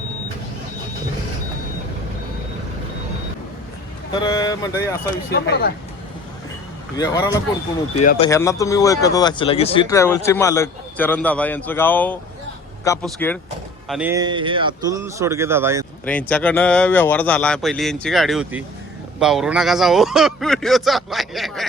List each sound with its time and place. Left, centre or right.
4.1 s speech: centre
5.3 s speech: left
6.9 s speech: centre
7.9 s speech: left
8.3 s speech: centre
16.0 s speech: centre